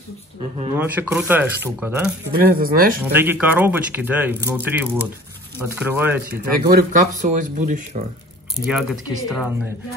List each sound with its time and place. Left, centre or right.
0.7 s speech: centre
2.2 s speech: right
3.0 s speech: centre
6.6 s speech: right
8.5 s speech: centre